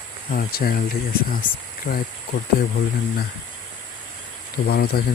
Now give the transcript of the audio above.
আর চ্যানেলটিকে সাবস্ক্রাইব করতে ভুলবেন না। তো ভালো থাকেন।